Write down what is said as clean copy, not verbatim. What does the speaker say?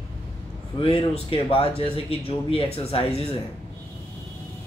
फिर उसके बाद जैसे कि जो भी एक्सरसाइजेज हैं।